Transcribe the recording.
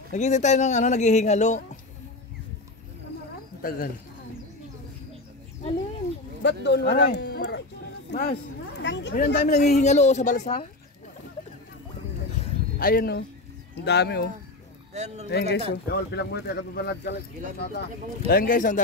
Naghihintay tayo ng ano, naghihingalo. Ang tagal. Alin? Ba't doon walang Mas. Ayun, ang dami naghihingalo oh, sa balsa. Ayun oh. Ang dami oh. Ayun guys oh. Ayun guys, ang dami.